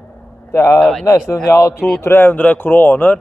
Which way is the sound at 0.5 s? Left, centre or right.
Left.